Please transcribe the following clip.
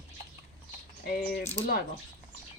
ไอ้บุญรอดบ่